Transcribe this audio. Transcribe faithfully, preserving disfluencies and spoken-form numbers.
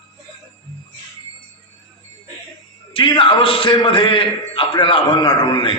तीन अवस्थेमध्ये आपल्याला अभंग आढळून नाही.